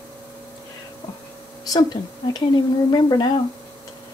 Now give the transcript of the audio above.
Something. I can't even remember now.